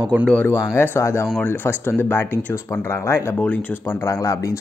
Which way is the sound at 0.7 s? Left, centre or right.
Left.